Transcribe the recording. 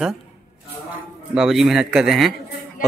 बाबा जी मेहनत कर रहे हैं।